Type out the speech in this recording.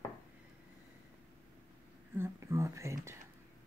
More paint.